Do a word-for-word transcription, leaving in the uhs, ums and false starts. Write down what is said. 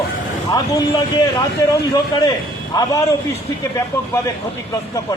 আগুন লাগিয়ে রাতের অন্ধকারে আবার অফিসটিকে ব্যাপকভাবে ক্ষতিগ্রস্ত করে।